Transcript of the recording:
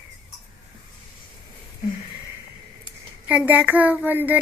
দেখো বন্ধুরা।